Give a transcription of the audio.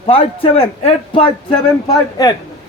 5785758।